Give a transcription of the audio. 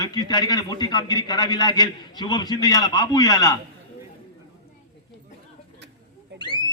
नक्कीच त्या ठिकाणी मोठी कामगिरी करावी लागेल शुभम शिंदे याला, बाबू याला.